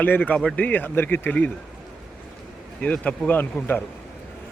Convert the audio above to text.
లేరు కాబట్టి అందరికీ తెలియదు, ఏదో తప్పుగా అనుకుంటారు.